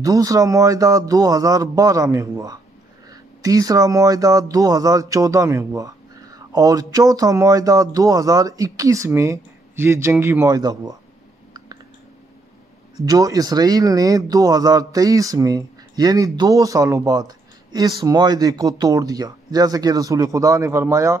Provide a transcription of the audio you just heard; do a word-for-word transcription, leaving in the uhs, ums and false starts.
दूसरा मुआहिदा दो हज़ार बारह में हुआ, तीसरा मुआहिदा दो हज़ार चौदह में हुआ और चौथा मुआहिदा दो हज़ार इक्कीस में ये जंगी मुआहिदा हुआ, जो इसराइल ने दो हज़ार तेईस में यानी दो सालों बाद इस मुआहिदे को तोड़ दिया। जैसे कि रसूल खुदा ने फरमाया।